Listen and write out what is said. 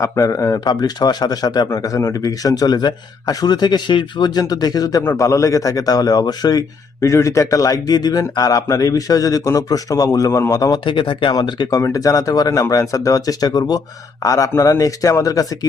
আপনার পাবলিশ হওয়ার সাথে সাথে আপনার কাছে নোটিফিকেশন চলে যায়। আর শুরু থেকে শেষ পর্যন্ত দেখে যদি আপনার ভালো লেগে থাকে তাহলে অবশ্যই ভিডিওটিতে একটা লাইক দিয়ে দিবেন। আর আপনার এই বিষয়ে যদি কোনো প্রশ্ন বা মূল্যবান মতামত থেকে থাকে আমাদেরকে কমেন্টে জানাতে পারেন, আমরা অ্যান্সার দেওয়ার চেষ্টা করব। আর আপনারা নেক্সটে আমাদের কাছে কি